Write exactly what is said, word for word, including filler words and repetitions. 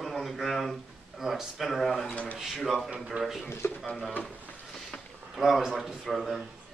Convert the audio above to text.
Them on the ground and like spin around and then like shoot off in directions unknown. But I always like to throw them.